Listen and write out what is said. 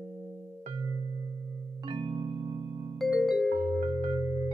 (no speech)